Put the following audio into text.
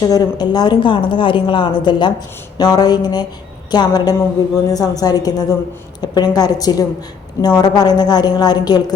എല്ലാവരും കാണുന്ന കാര്യങ്ങളാണ് ഇതെല്ലാം. നോറ ഇങ്ങനെ ക്യാമറയുടെ മുമ്പിൽ പോയി സംസാരിക്കുന്നതും എപ്പോഴും കരച്ചിലും നോറ പറയുന്ന കാര്യങ്ങൾ ആരും കേൾക്കുന്നില്ല.